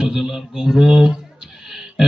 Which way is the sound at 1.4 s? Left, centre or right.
Centre.